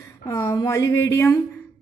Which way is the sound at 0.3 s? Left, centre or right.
Left.